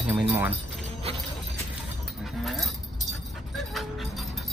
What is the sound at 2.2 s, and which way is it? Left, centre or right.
Dog, centre.